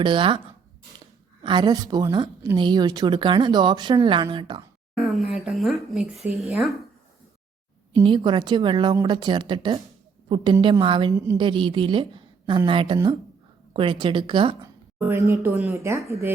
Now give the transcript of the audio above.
ഇടുക. അര സ്പൂണ് നെയ്യ് ഒഴിച്ചു കൊടുക്കുകയാണ്. ഇത് ഓപ്ഷണലാണ് കേട്ടോ. നന്നായിട്ടൊന്ന് മിക്സ് ചെയ്യാം. ഇനി കുറച്ച് വെള്ളവും കൂടെ ചേർത്തിട്ട് പുട്ടിന്റെ മാവിന്റെ രീതിയിൽ നന്നായിട്ടൊന്ന് കുഴച്ചെടുക്കുക. കുഴഞ്ഞിട്ടൊന്നുമില്ല. ഇത്.